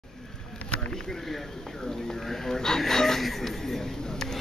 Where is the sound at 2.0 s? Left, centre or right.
Centre.